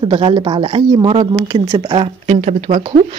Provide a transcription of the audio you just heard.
تتغلب على اي مرض ممكن تبقى انت بتواجهه.